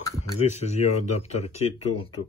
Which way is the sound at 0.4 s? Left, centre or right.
Left.